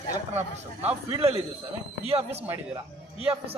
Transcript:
Electoral office ನಾವು ಫೀಲ್ಡಲ್ಲಿ ಇದ್ದೀವಿ ಸ್ವಾಮಿ. ಈ ಆಫೀಸ್ ಮಾಡಿದ್ದೀರಾ, ಈ ಆಫೀಸ್.